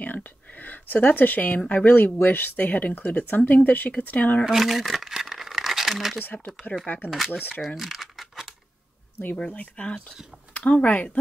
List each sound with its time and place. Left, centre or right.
0.0 s a sound: left
1.9 s speech: left
4.5 s a sound: centre
6.6 s speech: left
7.1 s speech: centre
7.6 s crumpling: centre
9.6 s speech: left